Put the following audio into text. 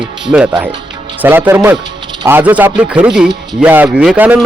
मिळत आहे. चला तर मग आजच आपली खरेदी या विवेकानंद.